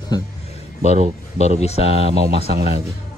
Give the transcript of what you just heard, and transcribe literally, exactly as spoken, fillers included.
Baru baru bisa mau masang lagi.